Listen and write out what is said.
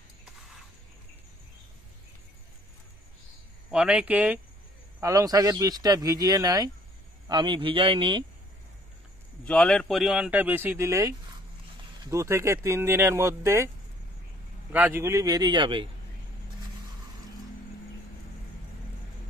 অনেকে পালং শাকের বীজটা ভিজিয়ে নেয়, আমি ভিজাইনি। জলের পরিমাণটা বেশি দিলেই 2 থেকে 3 দিনের মধ্যে গাছগুলি বেরিয়ে যাবে।